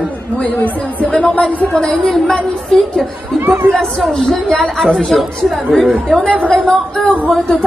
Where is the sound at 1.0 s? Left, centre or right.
Left.